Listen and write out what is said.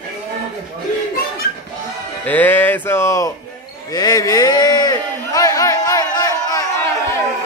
Eso. Bien, bien. ¡Ay, ay, ay, ay, ay!